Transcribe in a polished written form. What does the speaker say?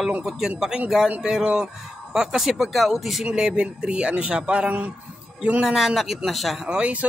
Lungkot yun pakinggan, pero kasi pagka autism level 3, ano siya, parang yung nananakit na siya. Okay, so